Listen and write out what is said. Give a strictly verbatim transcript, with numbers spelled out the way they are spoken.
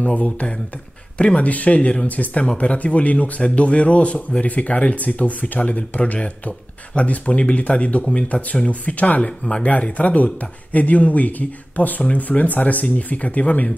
Nuovo utente. Prima di scegliere un sistema operativo Linux è doveroso verificare il sito ufficiale del progetto. La disponibilità di documentazione ufficiale, magari tradotta, e di un wiki possono influenzare significativamente.